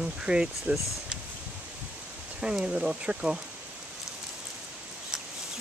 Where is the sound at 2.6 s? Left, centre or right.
Right.